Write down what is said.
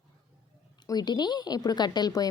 వీటిని ఇప్పుడు కట్టెల పొయ్యి.